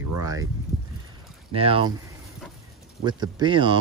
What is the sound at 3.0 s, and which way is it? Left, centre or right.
Speech, centre.